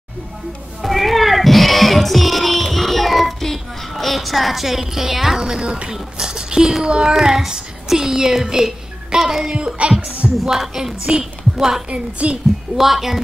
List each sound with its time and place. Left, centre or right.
0.8 s cat: centre
3.9 s a woman's voice: centre
6.9 s child singing: centre
9.5 s a woman's voice: centre
10.2 s music: centre
10.6 s a woman's voice: centre
11.9 s a woman's voice: right
12.7 s speech: centre